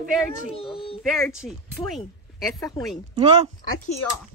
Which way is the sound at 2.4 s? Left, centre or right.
Centre.